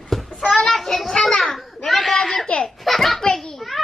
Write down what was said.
서은아 괜찮아. 내가 도와줄게. 뚝배기.